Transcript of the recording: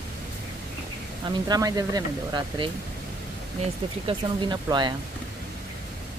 Am intrat mai devreme de ora 3. Ne este frică să nu vină ploaia.